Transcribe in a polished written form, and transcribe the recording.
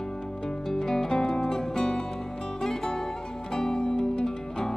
(no speech)